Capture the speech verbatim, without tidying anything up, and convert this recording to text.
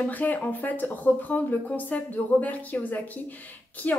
J'aimerais en fait reprendre le concept de Robert Kiyosaki qui